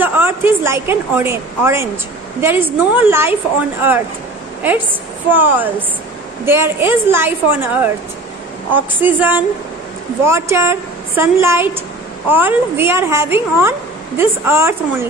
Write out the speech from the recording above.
The earth is like an orange. There is no life on earth. It's false. There is life on earth. Oxygen, water, sunlight, all we are having on this earth only.